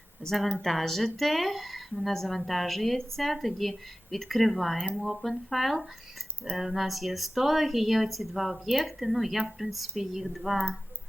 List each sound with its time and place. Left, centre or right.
0.2 s speech: centre